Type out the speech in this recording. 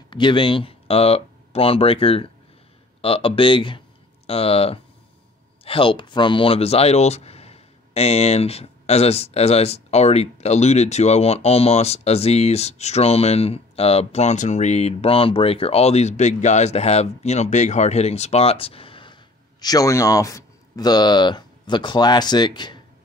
Giving Bron Breakker a big help from one of his idols. And as I already alluded to, I want Omos, Azeez, Strowman, Bronson Reed, Bron Breakker, all these big guys to have, you know, big hard-hitting spots, showing off the classic